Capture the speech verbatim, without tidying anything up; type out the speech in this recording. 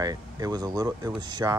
It was a little, it was shy.